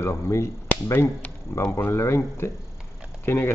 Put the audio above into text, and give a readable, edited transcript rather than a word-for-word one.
2020, vamos a ponerle 20, tiene que